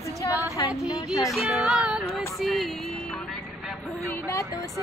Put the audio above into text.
सुबह है भीगी शाम सी हुई ना तो।